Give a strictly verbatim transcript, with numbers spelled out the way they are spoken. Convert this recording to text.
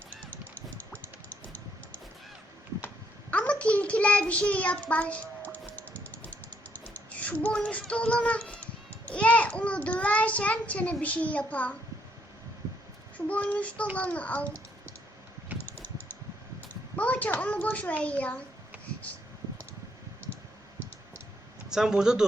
Ama tilkiler bir şey yapmaz. Şu boynuzlu olana eğer onu döversen sana bir şey yapar. Şu boynuzlu olanı al. Babacığım, onu boş ver ya. Sen burada dur.